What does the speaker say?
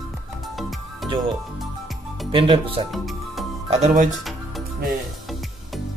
जो pen drive घुसा के, अदरवाइज मैं।